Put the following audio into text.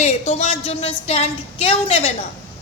তোমার জন্য স্ট্যান্ড কেউ নেবে না।